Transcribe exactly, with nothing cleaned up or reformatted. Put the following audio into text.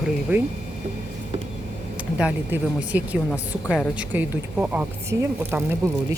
Гривень. Далі дивимось, які у нас цукерочки йдуть по акції. Отам не було.